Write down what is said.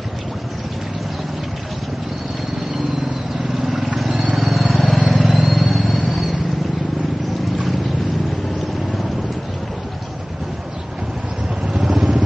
(no speech)